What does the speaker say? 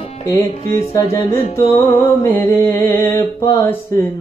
एक सजन तो मेरे पास।